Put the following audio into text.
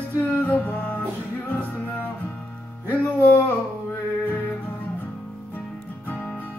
To the ones you used to know in the war.